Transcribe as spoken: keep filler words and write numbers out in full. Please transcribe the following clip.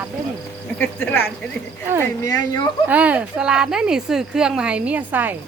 ดได้นี่ ฉลาดนี่ให้เมียอยู่ เออสลาดได้นี่ซื้อเครื่องมาให้เมียใส่